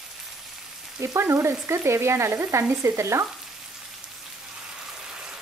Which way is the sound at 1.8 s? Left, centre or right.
Right.